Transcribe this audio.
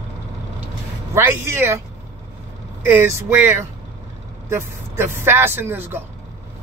Right here is where the fasteners go.